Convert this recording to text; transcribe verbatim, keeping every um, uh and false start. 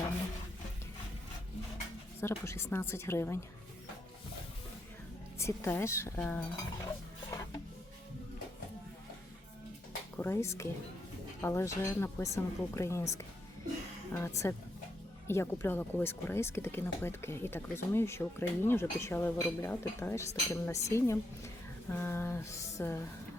Зараз по шістнадцять гривень. Ці теж е, корейські, але вже написано по-українськи. А це я купляла колись корейські такі напитки, і так розумію, що в Україні вже почали виробляти теж з таким насінням, е, з.